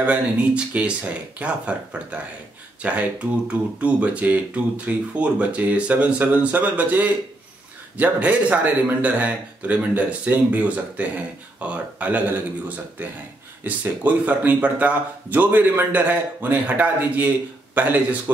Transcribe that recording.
In each case है, क्या फर्क पड़ता है? चाहे 2 2 2 बचे, 2 3 4 बचे, 7 7 7 बचे। जब ढेर सारे रिमाइंडर हैं तो रिमाइंडर सेम भी हो सकते हैं और अलग अलग भी हो सकते हैं, इससे कोई फर्क नहीं पड़ता। जो भी रिमाइंडर है उन्हें हटा दीजिए, पहले जिसको।